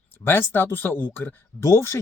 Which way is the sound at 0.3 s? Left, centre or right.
Left.